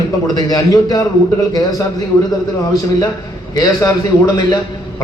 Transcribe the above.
ഇപ്പം കൊടുത്തേക്കുന്നത്. 506 റൂട്ടുകൾ KSRTC ഒരു തരത്തിലും ആവശ്യമില്ല. KSRTC ഓടുന്നില്ല.